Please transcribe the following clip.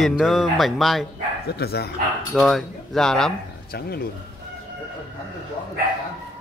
Nhìn nó mảnh mai. Rất là già. Rồi, già lắm. Trắng luôn.